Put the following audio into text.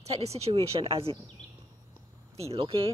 Take the situation as it feel, okay?